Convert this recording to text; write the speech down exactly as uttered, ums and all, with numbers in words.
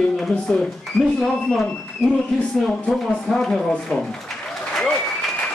Da müsste Michel Hoffmann, Udo Kistner und Thomas Karp herauskommen.